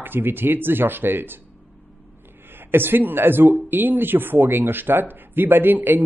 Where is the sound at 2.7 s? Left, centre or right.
Right.